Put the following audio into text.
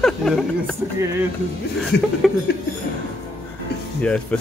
Y yo digo, ¿esto qué es? Ya después.